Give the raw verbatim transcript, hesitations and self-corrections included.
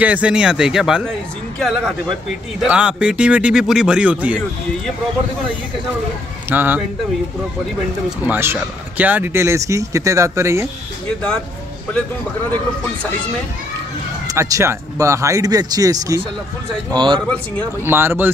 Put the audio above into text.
ऐसे नहीं आते क्या बाल? नहीं, जिनके अलग आते भाई, पेटी इधर। हाँ, पेटी वेटी भी पूरी भरी होती है। होती है। ये प्रॉपर देखो ना, ये कैसा हाँ हाँ बेंटम है, ये पूरा बड़ी बेंटम इसको। माशाल्लाह। क्या डिटेल है इसकी, कितने दांत पर है ये? ये दांत पहले तुम बकरा देख लो, फुल साइज में। अच्छा, हाइट भी अच्छी है इसकी। माशाल्लाह, फुल साइज में और मार्बल सिंग है भाई। मार्बल।